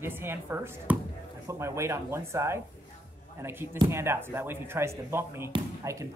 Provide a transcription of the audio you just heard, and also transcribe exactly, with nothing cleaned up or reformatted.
This hand first. I put my weight on one side, and I keep this hand out. So that way if he tries to bump me, I can